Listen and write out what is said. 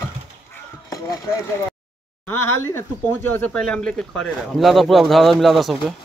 हाँ हाल ही ना तू पहुंचे उससे पहले हम लेके खड़े रहे। मिला दो पूरा धारा मिला दो सबके।